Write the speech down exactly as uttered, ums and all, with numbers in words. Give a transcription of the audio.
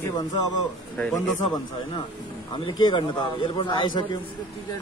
भन्छ अब बन्द छ भन्छ होइन, हामीले के गर्ने त? अब एयरपोर्टमा आइसक्यौँ।